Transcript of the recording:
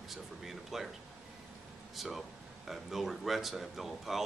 Except for me and the players. So I have no regrets. I have no apologies.